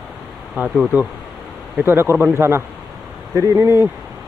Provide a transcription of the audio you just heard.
Nah, tuh. Itu ada korban di sana. Jadi ini nih.